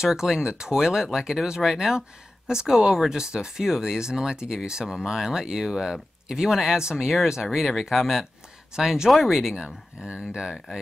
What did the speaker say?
Circling the toilet like it is right now. Let's go over just a few of these, and I'd like to give you some of mine. Let you, if you want to add some of yours, I read every comment. So I enjoy reading them, and I